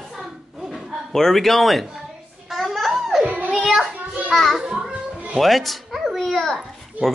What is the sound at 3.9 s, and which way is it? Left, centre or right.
Children playing, right.